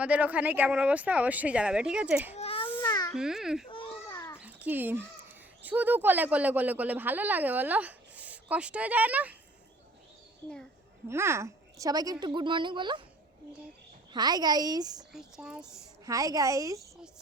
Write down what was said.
আমাদের ওখানে কেমন অবস্থা অবশ্যই জানাবে, ঠিক আছে? কি শুধু কোলে কোলে কোলে কোলে ভালো লাগে বলো? কষ্ট হয়ে যায় না? না। সবাইকে একটু গুড মর্নিং বলো। Hi guys, hi guys.